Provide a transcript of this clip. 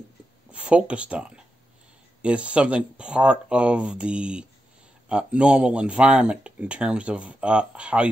Focused on. Is something part of the normal environment in terms of how